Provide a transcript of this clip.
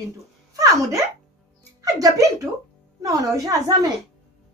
Bintu. Faamu de? Hajja Bintu? Non, non, jamais.